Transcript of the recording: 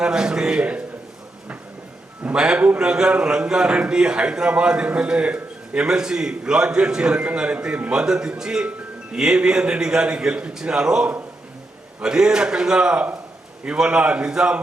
అయితే Mahabub Nagar, Rangareddy, Hyderabad MLC graduates ఏ రకంగానైతే మద్దతు ఇచ్చి ఏవిఎన్ రెడ్డి గారిని గెలిపించినారో, అదే రకంగా ఇవాళ నిజామాబాద్.